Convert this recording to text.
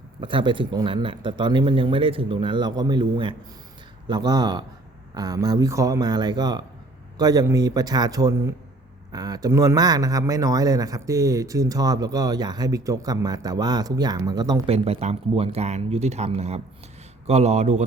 ถ้าไปถึงตรงนั้นน่ะแต่ตอนนี้มันยังไม่ได้ถึงตรงนั้นเราก็ไม่รู้ไง เราก็ มาวิเคราะห์มาอะไร ก็ยังมีประชาชน จำนวนมากนะครับไม่น้อยเลยนะครับที่ชื่นชอบแล้วก็อยากให้บิ๊กโจ๊กกลับมาแต่ว่าทุกอย่างมันก็ต้องเป็นไปตามกระบวนการยุติธรรมนะครับ ก็รอดูกัน